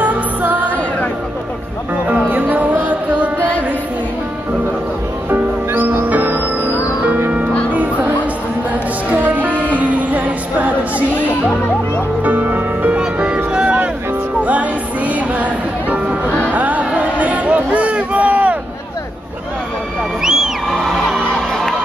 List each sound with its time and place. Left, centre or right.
0.0 s music: right
2.2 s music: right
3.3 s music: left
5.3 s music: right
9.1 s music: right
12.2 s music: right
13.0 s music: right
16.5 s a sound: right
20.2 s music: centre